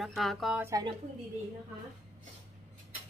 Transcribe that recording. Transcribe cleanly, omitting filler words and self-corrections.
นะคะ ก็ใช้น้ำผึ้งดีๆนะคะ